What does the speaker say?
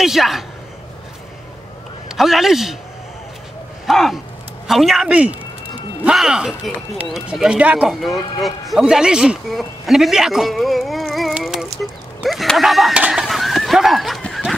Isha. Hauzalishi. Ha. Haunyambi. Ha. Shida yako. Hauzalishi. Ni bibi yako. Toka hapa. Toka.